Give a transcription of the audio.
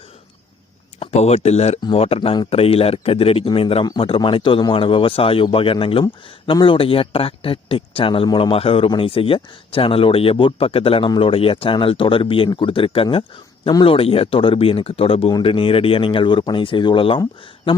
Power tiller, water tank trailer, கதிரடிக்கும் இயந்திரம் மற்றும் அனைத்து விதமான விவசாய உபகரணங்களும் நம்மளுடைய tractor tech channel மூலமாக விற்பனை செய்ய சேனலுடைய போர்ட் பக்கத்தில் நம்மளுடைய சேனல் தொடர்பு எண் கொடுத்துருக்காங்க. நம்மளுடைய தொடர்பு எண்ணுக்கு தொடர்பு கொண்டு நேரடியாக நீங்கள் விற்பனை செய்து கொள்ளலாம்.